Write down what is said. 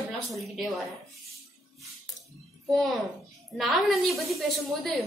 அப்படிலாம் சொல்லிக்கிட்டே வரேன். இப்போ நாகநந்தியை பத்தி பேசும்போது.